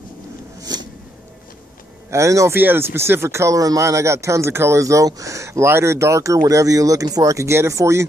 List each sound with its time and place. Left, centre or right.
0.6 s a sound: right
2.0 s speech: right
2.5 s speech: right